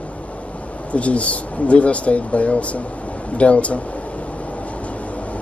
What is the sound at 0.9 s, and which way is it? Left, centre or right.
Speech, left.